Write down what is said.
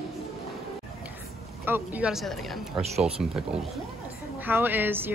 Oh, you gotta say that again. I stole some pickles. How is your